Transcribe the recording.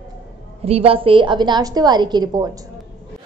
रीवा से अविनाश तिवारी की रिपोर्ट।